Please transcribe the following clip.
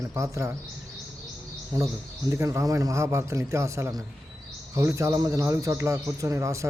పాత్ర ఉండదు. అందుకని రామాయణ మహాభారతాలను ఇతిహాసాలు అన్నవి. కవులు చాలామంది నాలుగు చోట్ల కూర్చొని.